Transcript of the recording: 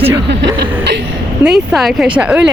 Neyse arkadaşlar, öyle.